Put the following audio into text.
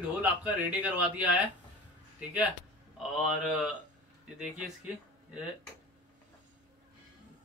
ढोल आपका रेडी करवा दिया है, ठीक है। और ये देखिए इसकी ये।